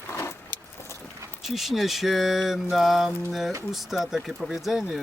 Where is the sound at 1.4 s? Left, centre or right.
Centre.